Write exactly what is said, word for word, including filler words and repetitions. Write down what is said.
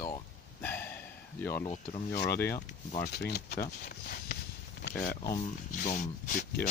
Ja, jag låter dem göra det. Varför inte? Eh, om de tycker.